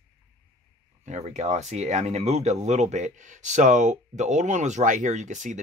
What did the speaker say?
There we go. I see, I mean, it moved a little bit. So the old one was right here. You can see the